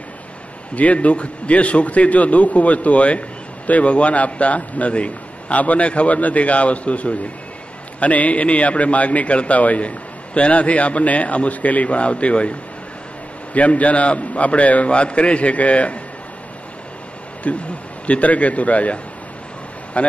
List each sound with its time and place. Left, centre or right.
0.7 s a man's voice: left
17.4 s a man's voice: left
20.0 s a man's voice: left